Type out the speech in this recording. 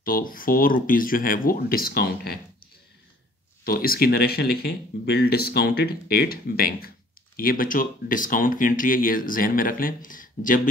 तो 4 रुपीज़ जो है वो डिस्काउंट है। तो इसकी नरेशन लिखें, bill discounted eight bank. ये बच्चों डिस्काउंट की एंट्री है, ये जहन में रख लें। जब भी।